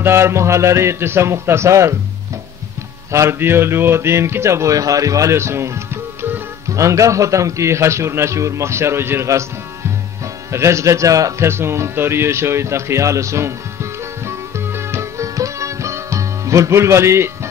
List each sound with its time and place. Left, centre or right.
0.0 s a man's voice: right
3.1 s a man's voice: right
6.7 s a man's voice: right
10.5 s music: right